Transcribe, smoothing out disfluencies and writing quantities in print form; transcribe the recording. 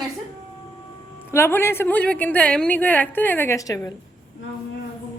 লবণ এসে মুছবে, কিন্তু এমনি করে রাখতে নেই তো গ্যাস টেবিল। না।